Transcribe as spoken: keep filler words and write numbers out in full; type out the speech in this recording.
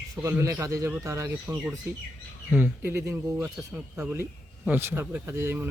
সকালবেলায় কাজে যাব, তার আগে ফোন করছি। হুম। ডেলি দিন বউ বাচ্চার সঙ্গে কথা বলি। আচ্ছা। তারপরে কাজে যাই মনে।